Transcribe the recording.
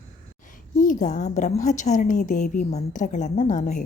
ಈಗ ಬ್ರಹ್ಮಚಾರಿಣಿ ದೇವಿ ಮಂತ್ರಗಳನ್ನು ನಾನು.